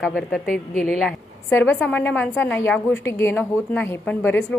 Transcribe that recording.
तर ते गेलेलं आहे. सर्वसामान्य माणसांना या गोष्टी घेणं होत नाही, पण बरेच लोक.